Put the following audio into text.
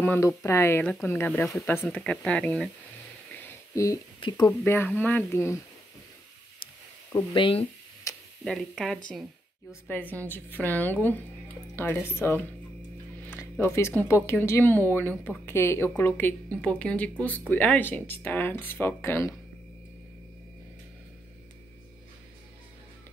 Mandou pra ela quando o Gabriel foi pra Santa Catarina. E ficou bem arrumadinho. Ficou bem delicadinho. E os pezinhos de frango, olha só. Eu fiz com um pouquinho de molho, porque eu coloquei um pouquinho de cuscuz. Ai, gente, tá desfocando.